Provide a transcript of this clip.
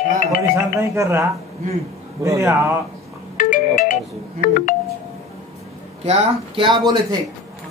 परेशान नहीं कर रहा। मेरे क्या क्या बोले थे?